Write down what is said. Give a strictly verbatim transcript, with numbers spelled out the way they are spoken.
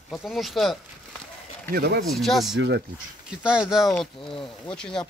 Потому что Не, давай будем сейчас держать лучше. Китай, да, вот э, очень.